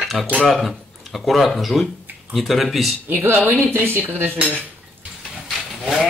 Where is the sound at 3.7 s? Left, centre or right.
Right.